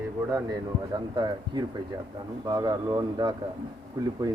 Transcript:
కూడా నేను అదంతా క్యూరిఫై చేస్తాను. బాగా లోన్ దాకా కుళ్ళిపోయింది.